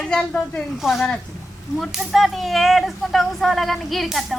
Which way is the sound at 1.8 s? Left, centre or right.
Centre.